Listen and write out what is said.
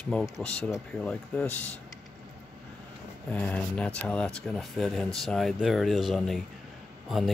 Smoke will sit up here like this, and that's how that's going to fit inside. There it is on the